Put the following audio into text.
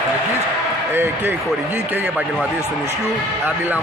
Και οι χορηγοί και οι επαγγελματίες του νησιού αντιλαμβάνονται.